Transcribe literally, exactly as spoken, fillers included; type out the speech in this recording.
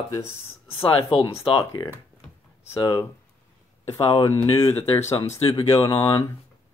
This side folding stock here. So if I knew that there's something stupid going on,